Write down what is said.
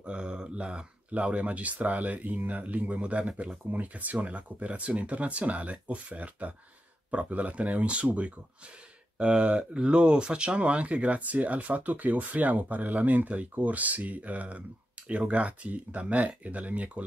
La laurea magistrale in lingue moderne per la comunicazione e la cooperazione internazionale offerta proprio dall'Ateneo Insubrico. Lo facciamo anche grazie al fatto che offriamo parallelamente ai corsi erogati da me e dalle mie